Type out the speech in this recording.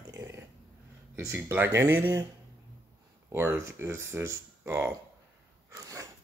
Indian. Is he black and Indian? Or is this, oh.